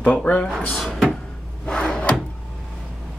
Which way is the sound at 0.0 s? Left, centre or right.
Left.